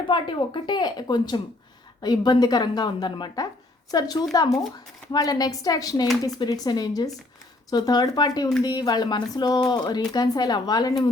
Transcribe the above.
Party ఒక్కటే కొంచెం ఇబ్బందికరంగా ఉందన్నమాట. సరే చూద్దాము వాళ్ళ నెక్స్ట్ యాక్షన్ ఏంటి spirits and angels. So third party ఉంది, వాళ్ళ మనసులో రీకన్సైల్ అవ్వాలని.